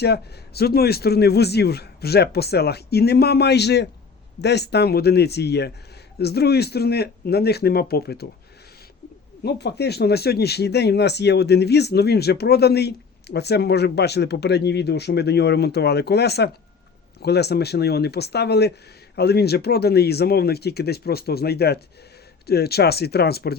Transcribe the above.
З одної сторони, возів вже по селах і нема майже, десь там одиниці є. З другої сторони, на них нема попиту. Ну, фактично, на сьогоднішній день у нас є один віз, але він вже проданий. Оце, може, бачили попереднє відео, що ми до нього ремонтували колеса. Колеса ми ще на нього не поставили, але він вже проданий, і замовник тільки десь просто знайде час і транспорт.